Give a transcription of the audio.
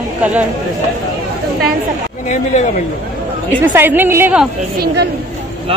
Colour. नहीं मिलेगा भैया, इसमें साइज नहीं मिलेगा? सिंगल।